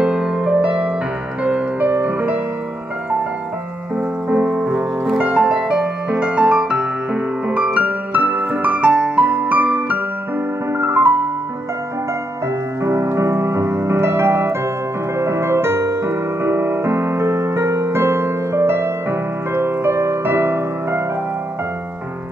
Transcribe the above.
(no speech)